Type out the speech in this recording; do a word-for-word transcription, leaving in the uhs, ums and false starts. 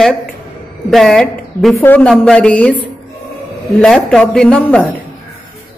That before number is left of the number.